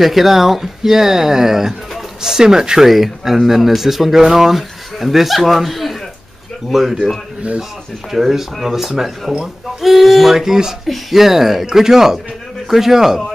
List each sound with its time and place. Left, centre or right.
0.0 s speech: centre; by 2.9 s right
2.9 s speech: centre
8.1 s speech: centre